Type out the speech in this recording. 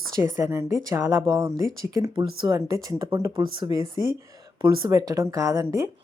చేశానండి. చాలా బాగుంది. చికెన్ పులుసు అంటే చింతపండు పులుసు వేసి పులుసు పెట్టడం కాదండి.